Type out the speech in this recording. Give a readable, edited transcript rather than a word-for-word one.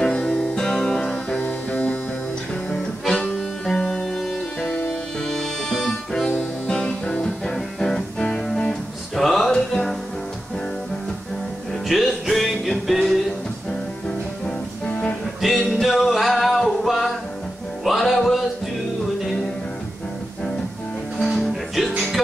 Started out just drinking beer. I didn't know how or why, what I was doing here. Just a